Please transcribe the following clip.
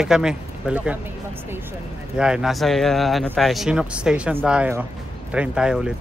Kami, balik kami ibang station. Yeah, nasa ano tayo, Chinook Station tayo. Train tayo ulit.